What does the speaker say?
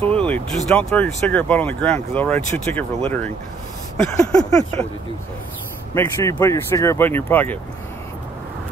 Absolutely. Just don't throw your cigarette butt on the ground because they'll write you a ticket for littering. I'll be sure to do so. Make sure you put your cigarette butt in your pocket.